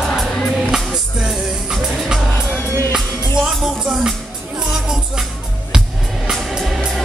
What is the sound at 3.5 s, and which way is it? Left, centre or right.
Music, centre.